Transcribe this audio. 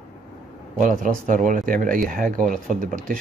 ولا ت restart ولا تعمل اي حاجة ولا تفضي partition.